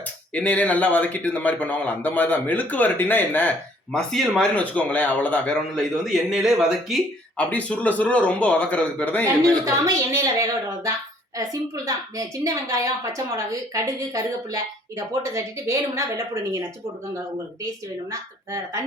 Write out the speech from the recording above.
எண்ணெயிலே நல்லா வதக்கிட்டு இந்த மாதிரி பண்ணுவாங்களா, அந்த மாதிரி தான். மெழுக்கு வரட்டினா என்ன, மசியல் மாதிரின்னு வச்சுக்கோங்களேன், அவ்வளவுதான், வேற ஒண்ணும் இல்லை. இது வந்து எண்ணெயிலே வதக்கி அப்படியே சுருள சுருள ரொம்ப வதக்குறதுக்கு பேர் தான் மெழுகு தண்ணி ஊத்தாம எண்ணெயில வேக விடுறது தான். சிம்பிள் தான். சின்ன வெங்காயம், பச்சை மிளகு, கடுகு, கருவேப்பிலை இதை போட்டு தட்டிட்டு வேணும்னா வெள்ளைப்பூடு நீங்க நச்சு போட்டுக்கோங்க, உங்களுக்கு டேஸ்ட் வேணும்னா. தண்ணி.